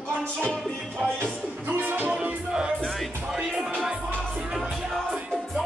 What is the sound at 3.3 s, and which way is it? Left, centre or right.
Music, centre.